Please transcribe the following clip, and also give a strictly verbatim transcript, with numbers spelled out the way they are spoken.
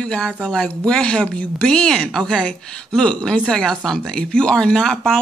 You guys are like, where have you been? Okay, look, let me tell y'all something. If you are not following